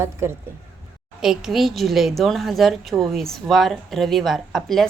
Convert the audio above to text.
करते. 21 जुलै 2024, वार रविवार. आपल्या.